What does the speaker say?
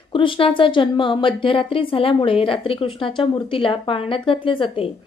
कृष्णाचा जन्म मध्यरात्री झाल्यामुळे रात्री कृष्णाच्या मूर्तीला पाळण्यात घातले जाते.